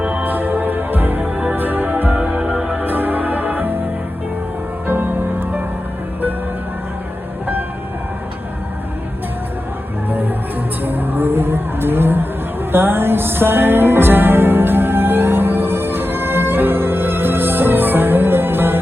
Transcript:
ในคืนที่มืดมิดใต้แสงจันทร์ ส่องแสงลงมา